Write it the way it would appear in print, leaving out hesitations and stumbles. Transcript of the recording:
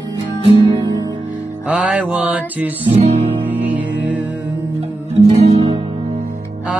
I want to see you.